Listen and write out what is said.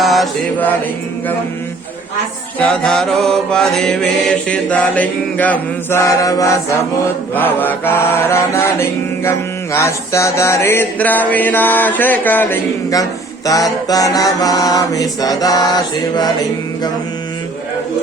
शिवलिङ्गम् अष्टधरोपधिवेशितलिङ्गं सर्वसमुद्भवकारणलिङ्गम् अष्टदरिद्रविनाशकलिङ्गं तत्प्रणमामि सदा शिवलिङ्गम्।